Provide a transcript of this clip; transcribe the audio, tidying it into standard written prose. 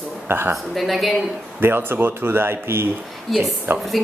So then again, They also go through the IP? Yes, okay. Everything.